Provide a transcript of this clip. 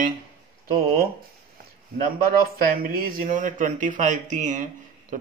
तो number of families इन्होंने 25 दी हैं, तो।